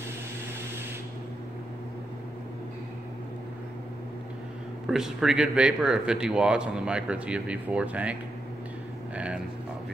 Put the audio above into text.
Produces pretty good vapor at 50 watts on the Micro TFE4 tank, and